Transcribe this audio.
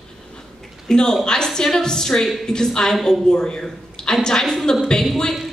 No, I stand up straight because I am a warrior. I dine from the banquet.